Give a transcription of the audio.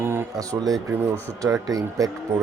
আসলে কৃমির ওষুধটার একটা ইম্প্যাক্ট পড়ে।